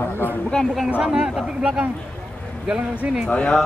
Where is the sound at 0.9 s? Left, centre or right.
Right.